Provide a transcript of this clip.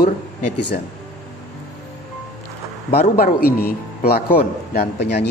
Netizen. Baru-baru ini, pelakon dan penyanyi.